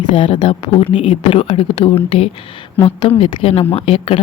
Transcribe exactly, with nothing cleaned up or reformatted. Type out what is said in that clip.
శారద, పూర్ణి ఇద్దరు అడుగుతూ ఉంటే, మొత్తం వెతికానమ్మా, ఎక్కడ.